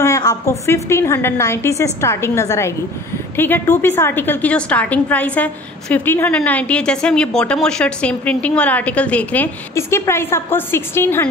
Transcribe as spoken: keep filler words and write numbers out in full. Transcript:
है आपको fifteen hundred ninety से स्टार्टिंग नज़र आएगी, ठीक है। To piece article की जो स्टार्टिंग प्राइस है fifteen hundred ninety है। जैसे हम ये बॉटम और shirt same printing वाला आर्टिकल देख रहे हैं, इसकी प्राइस आपको सिक्सटीन।